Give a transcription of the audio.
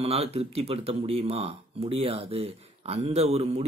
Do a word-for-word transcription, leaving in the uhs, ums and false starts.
நம்மளால திருப்திப்படுத்த முடியுமா? முடியாது. அந்த ஒரு முடி.